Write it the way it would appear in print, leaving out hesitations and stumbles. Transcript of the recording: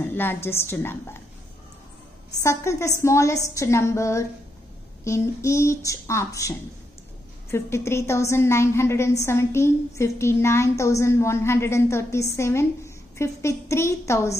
Largest number. Circle the smallest number in each option. 53,917, 59,137, 53,000.